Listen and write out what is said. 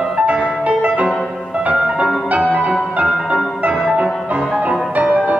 (no speech)